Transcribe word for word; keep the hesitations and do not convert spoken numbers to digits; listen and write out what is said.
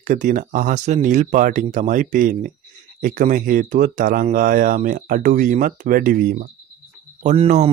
තියෙන අහස නිල් පාටින් තමයි පේන්නේ. එකම හේතුව තරංග ආයාමය අඩුවීමත් වැඩිවීමත්. ඔන්න ඔහොම.